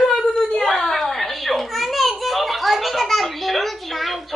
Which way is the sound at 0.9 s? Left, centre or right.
Centre.